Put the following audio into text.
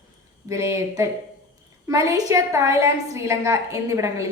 വിലയിരുത്തൽ. Malaysia, Thailand, Sri Lanka എന്നിവിടങ്ങളിൽ.